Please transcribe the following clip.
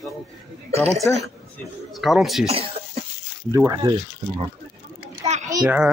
45 46. ندو وحده.